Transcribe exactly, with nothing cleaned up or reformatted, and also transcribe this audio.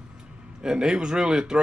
And he was really a throw.